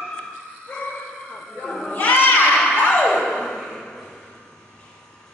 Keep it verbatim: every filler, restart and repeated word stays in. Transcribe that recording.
Yeah, go!